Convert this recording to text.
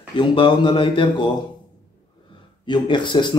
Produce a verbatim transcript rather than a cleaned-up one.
Yung baon na lighter ko, yung excess na